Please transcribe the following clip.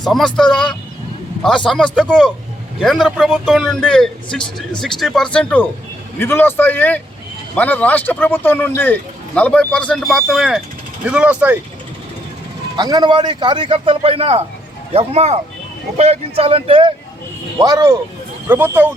సంస్థ, ఆ సంస్థకు కేంద్ర ప్రభుత్వం నుండి 60% నిధులు వస్తాయి. మన రాష్ట్ర ప్రభుత్వం నుండి 40% మాత్రమే నిధులు వస్తాయి. అంగన్వాడీ కార్యకర్తల పైన ఎఫ్మా ఉపయోగించాలంటే వారు ప్రభుత్వ.